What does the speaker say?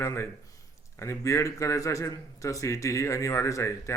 नाही. आणि B.Ed करायचं असेल तर CET ही अनिवार्यच आहे. त्या.